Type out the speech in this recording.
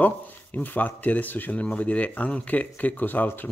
Infatti adesso ci andremo a vedere anche che cos'altro.